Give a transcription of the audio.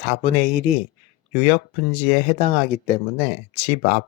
4분의 1이 유역분지에 해당하기 때문에 집 앞.